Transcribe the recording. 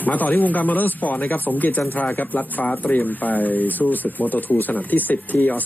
มาต่อที่วงการมอเตอร์สปอร์ตนะครับ สมเกียรติจันทราครับลัดฟ้าเตรียมไปสู้ศึกโมโตทูสนามที่ 10 ที่ออส